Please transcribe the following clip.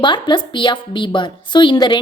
Bar plus P of B bar. So இந்த